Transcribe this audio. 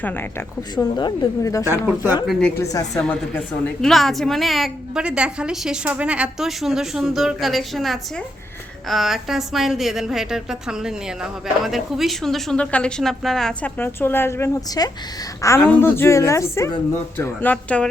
এটা খুব সুন্দর, 2 ভরি 10 আনা। তারপর তো আপনার নেকলেস আছে আমাদের কাছে অনেক। এগুলো আছে, মানে একবারে দেখালে শেষ হবে না, এত সুন্দর সুন্দর কালেকশন আছে। একটা স্মাইল দিয়ে দেন ভাই, এটা একটা থামলে নিয়ে নেওয়া হবে। আমাদের খুবই সুন্দর সুন্দর কালেকশন আপনারা আছে, আপনারা চলে আসবেন হচ্ছে আনন্দ jewellers, north tower. North tower.